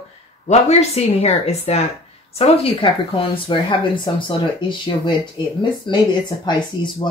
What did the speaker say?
What we're seeing here is that some of you Capricorns were having some sort of issue with it. Maybe it's a Pisces.